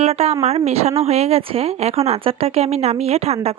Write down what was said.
মশলাটা আমার মেশানো হয়ে গেছে। এখন আচারটাকে আমি নামিয়ে ঠান্ডা।